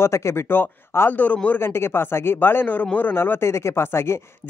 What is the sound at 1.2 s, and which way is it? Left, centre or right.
Speech, left.